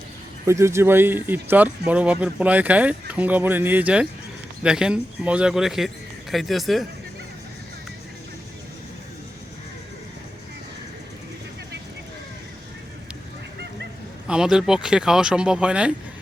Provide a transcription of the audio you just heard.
ঐতিহ্যবাহী ইফতার বড় বাপের পোলায় খায়, ঠোঙ্গা ভরে নিয়ে যায়। দেখেন মজা করে খাইতেছে। আমাদের পক্ষে খাওয়া সম্ভব হয় নাই।